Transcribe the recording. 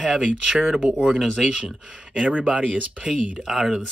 Have a charitable organization and everybody is paid out of the